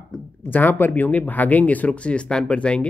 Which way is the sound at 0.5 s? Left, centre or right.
Left.